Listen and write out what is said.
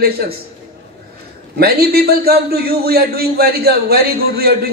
Relations. Many people come to you, we are doing very good, very good, we are doing.